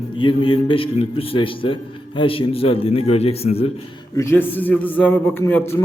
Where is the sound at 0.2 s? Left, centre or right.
Centre.